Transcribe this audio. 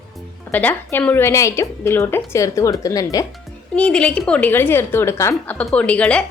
അപ്പോൾ ഇതാ ഞാൻ മുഴുവനായിട്ടും ഇതിലോട്ട് ചേർത്ത് കൊടുക്കുന്നുണ്ട്. ഇനി ഇതിലേക്ക് പൊടികൾ ചേർത്ത് കൊടുക്കാം. അപ്പോൾ പൊടികൾ